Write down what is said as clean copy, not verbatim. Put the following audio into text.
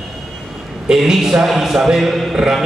Elisa Isabel Ramírez.